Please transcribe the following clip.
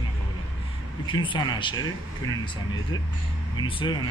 Shunaqa bo'ladi. Bu kun sanashi, kunini sanaydi. Bunisi mana.